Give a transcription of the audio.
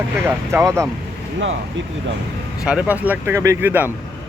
টাকা চাওয়া দাম? না, বিক্রি দাম। 5.5 লাখ টাকা বিক্রি দাম।